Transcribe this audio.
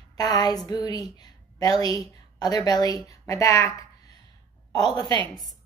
Thighs, booty, belly, other belly, my back, all the things.